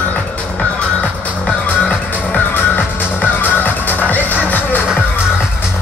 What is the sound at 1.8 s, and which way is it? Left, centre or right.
Music, left.